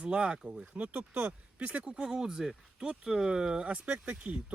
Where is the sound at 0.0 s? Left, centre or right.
Right.